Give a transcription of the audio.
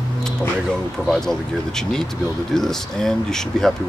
Borrego provides all the gear that you need to be able to do this, and you should be happy